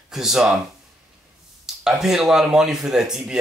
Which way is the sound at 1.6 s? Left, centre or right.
Centre.